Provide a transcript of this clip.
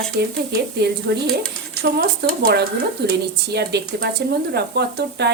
তেল থেকে তেল ঝরিয়ে সমস্ত বড়াগুলো তুলে নিচ্ছি। আর দেখতে পাচ্ছেন বন্ধুরা, কতটা